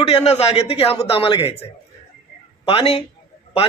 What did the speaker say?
यांना जाग येते की हा मुद्दा आम्हाला घ्यायचा आहे. पाणी.